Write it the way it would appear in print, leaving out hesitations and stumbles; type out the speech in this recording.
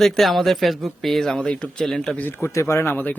দেখতে আমাদের Facebook page, আমাদের ইউটিউব চ্যানেলটা ভিজিট করতে পারেন। আমাদের।